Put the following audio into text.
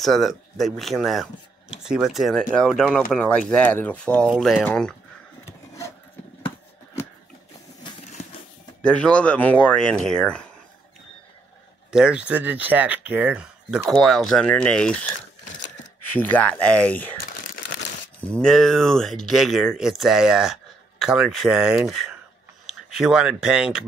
So that we can see what's in it. Oh, don't open it like that. It'll fall down. There's a little bit more in here. There's the detector. The coils underneath. She got a new digger. It's a color change. She wanted pink.